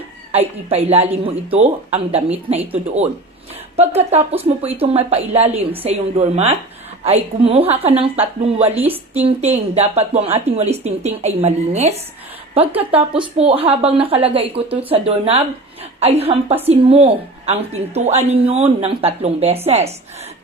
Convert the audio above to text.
Ay ipailalim mo ito, ang damit na ito doon. Pagkatapos mo po itong mapailalim sa iyong doormat, ay kumuha ka ng tatlong walis tingting. Dapat po ang ating walis tingting ay malinis. Pagkatapos po, habang nakalagay ko ito sa doorknob, ay hampasin mo ang pintuan ninyo ng tatlong beses.